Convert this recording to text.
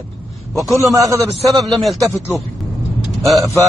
وكل ما أخذ بالسبب لم يلتفت له.